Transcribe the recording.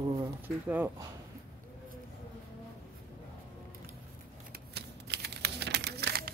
Peace out.